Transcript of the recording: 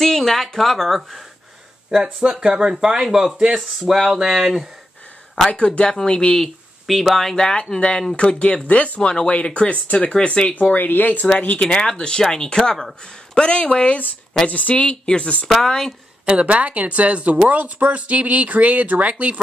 Seeing that cover, that slipcover, and buying both discs, well then, I could definitely be buying that, and then could give this one away to Chris, to the Chris 8488, so that he can have the shiny cover. But anyways, as you see, here's the spine and the back, and it says the world's first DVD created directly